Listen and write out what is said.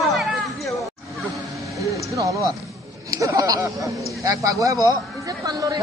Ek pagu hebo.